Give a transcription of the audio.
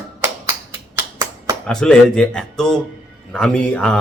আসলে যে এত নামি।